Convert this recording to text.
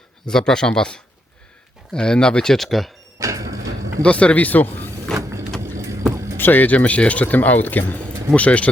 Zapraszam Was na wycieczkę do serwisu. Przejedziemy się jeszcze tym autkiem. Muszę jeszcze